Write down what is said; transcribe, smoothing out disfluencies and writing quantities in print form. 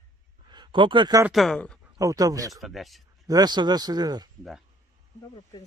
Koliko je karta autobuska? 210. 210 dinara. Da. Dobro.